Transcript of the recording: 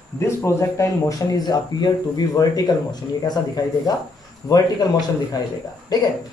This projectile motion is appear to be vertical motion. ये कैसा दिखाई देगा? वर्टिकल मोशन दिखाई देगा, ठीक है।